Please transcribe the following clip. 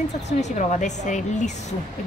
Sensazione si prova ad essere lì su?